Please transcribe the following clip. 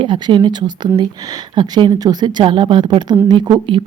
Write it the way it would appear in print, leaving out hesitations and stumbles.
అక్షయ్ని చూస్తుంది. అక్షయ్ని చూసి చాలా బాధపడుతుంది. నీకు ఈ